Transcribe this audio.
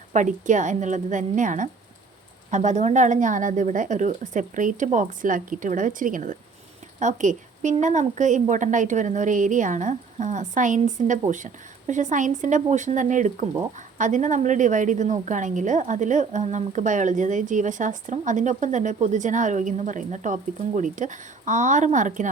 പഠിക്കുക എന്നുള്ളത് തന്നെയാണ്. അപ്പോൾ അതുകൊണ്ടാണ് ഞാനതിവിടെ ഒരു സെപ്പറേറ്റ് ബോക്സിലാക്കിയിട്ട് ഇവിടെ വെച്ചിരിക്കുന്നത്. ഓക്കെ, പിന്നെ നമുക്ക് ഇമ്പോർട്ടന്റ് ആയിട്ട് വരുന്ന ഒരു ഏരിയ ആണ് സയൻസിന്റെ പോർഷൻ. പക്ഷേ സയൻസിന്റെ പോർഷൻ തന്നെ എടുക്കുമ്പോൾ അതിനെ നമ്മൾ ഡിവൈഡ് ചെയ്ത് നോക്കുകയാണെങ്കിൽ അതിൽ നമുക്ക് ബയോളജി, അതായത് ജീവശാസ്ത്രം, അതിന്റെ ഒപ്പം തന്നെ പൊതുജനാരോഗ്യം എന്ന് പറയുന്ന ടോപ്പിക്കും കൂടിയിട്ട് 6 മാർക്കിനാണ്.